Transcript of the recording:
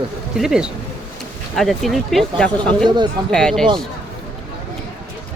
Chilli fish, আচ্ছা chilli fish, দেখো সঙ্গে ফ্রায়েড রাইস।